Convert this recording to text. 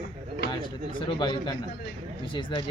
महाराष्ट्रातील सर्व भाविकांना, विशेषतः जे.